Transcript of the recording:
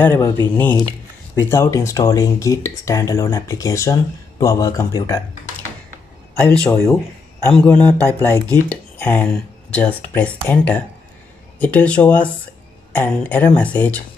Wherever we need without installing Git standalone application to our computer. I will show you. I'm gonna type like git and just press enter. It will show us an error message.